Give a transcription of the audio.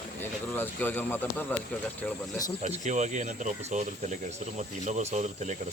ಏನಾದರೂ ರಾಜಕೀಯವಾಗಿ ಅವ್ರು ಮಾತಾಡ್ತಾರೆ, ರಾಜಕೀಯವಾಗಿ ಅಷ್ಟು ಹೇಳಬಲ್ಲೆ. ರಾಜಕೀಯವಾಗಿ ಏನಂತಾರೆ, ಒಬ್ಬ ಸಹೋದರ ತಲೆ ಕೆಡಿಸಿದ್ರು ಮತ್ತು ಇನ್ನೊಬ್ಬ ಸಹೋದರ ತಲೆ ಕೆಡಿಸ್ತಾರೆ.